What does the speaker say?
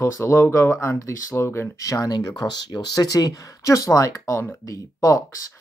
Of course, the logo and the slogan, shining across your city, just like on the box.